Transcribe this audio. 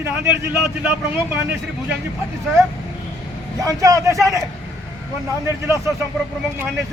नांदेड जिल्हा जिल्हा प्रमुख मान्य श्री भुजंगजी पाटील साहेब यांच्या आदेशाने व नांदेड जिल्हा सहसंपर्क प्रमुख मान्य.